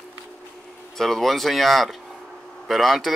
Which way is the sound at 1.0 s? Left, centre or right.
Centre.